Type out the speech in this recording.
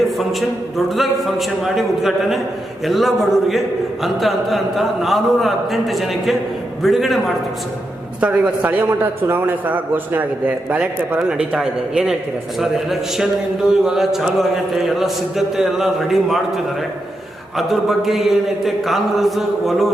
Function ದೊಡ್ಡದಾಗಿ function ಮಾಡಿ ಉದ್ಘಾಟನೆ ಎಲ್ಲ ಬಡವರಿಗೆ ಅಂತ ಅಂತ ಅಂತ 418 ಜನಕ್ಕೆ ಬಿಡುಗಡೆ ಮಾಡ್ತೀವಿ ಸರ್. ಸರ್, ಇವತ್ತು ಸ್ಥಳೀಯ ಮಟ್ಟ ಚುನಾವಣೆ ಸಹ ಘೋಷಣೆ ಆಗಿದೆ, ಬ್ಯಾಲೆಟ್ ಪೇಪರಲ್ಲಿ ನಡೀತಾ ಇದೆ, ಏನು ಹೇಳ್ತೀರಾ sir? Sir, election ಇಂದು ಇವಾಗ ಚಾಲು ಆಗೈತೆ, ಎಲ್ಲ ಸಿದ್ಧತೆ ಎಲ್ಲ ರೆಡಿ ಮಾಡ್ತಿದ್ದಾರೆ. ಅದ್ರ ಬಗ್ಗೆ ಏನೈತೆ, ಕಾಂಗ್ರೆಸ್ ಒಲವು.